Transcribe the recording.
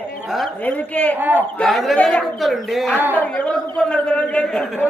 రవికే. గాజుల మీద కుక్కలుండే. అందరు ఎవరు కుక్కలు ఉన్నారు తెలియదు కానీ.